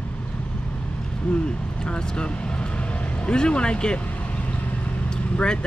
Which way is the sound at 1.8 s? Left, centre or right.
Centre.